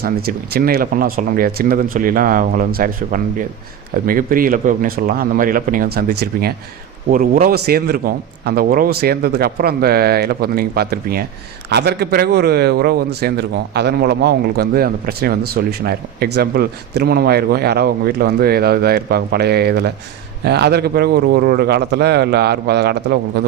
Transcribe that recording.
சந்திச்சிருப்பீங்க. சின்ன இழப்புலாம் சொல்ல முடியாது, சின்னதுன்னு சொல்லிலாம் அவங்கள வந்து சாட்டிஸ்ஃபை பண்ண முடியாது. அது மிகப்பெரிய இழப்பு அப்படின்னு சொல்லலாம். அந்த மாதிரி இழப்பை நீங்கள் வந்து சந்திச்சிருப்பீங்க. ஒரு உறவு சேர்ந்துருக்கும், அந்த உறவு சேர்ந்ததுக்கு அப்புறம் அந்த இழப்பை வந்து நீங்கள் பார்த்துருப்பீங்க. அதற்கு பிறகு ஒரு உறவு வந்து சேர்ந்துருக்கும், அதன் மூலமாக உங்களுக்கு வந்து அந்த பிரச்சனை வந்து சொல்யூஷன் ஆயிருக்கும். எக்ஸாம்பிள், திருமணம் ஆயிருக்கும், யாராவது உங்கள் வீட்டில் வந்து ஏதாவது இதாக இருப்பாங்க பழைய இதில். அதற்கு பிறகு ஒரு ஒரு காலத்தில் இல்லை 6 மாத காலத்தில் உங்களுக்கு வந்து